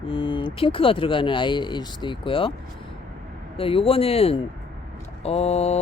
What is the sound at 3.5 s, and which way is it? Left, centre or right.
Speech, left.